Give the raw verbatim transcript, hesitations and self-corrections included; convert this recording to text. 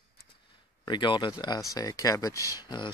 Regarded as a cabbage uh,